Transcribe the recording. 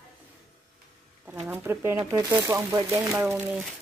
Talagang prepare na prepare po ang birthday ni Marumi.